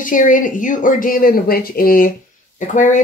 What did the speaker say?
Sharing, you are dealing with a Aquarian.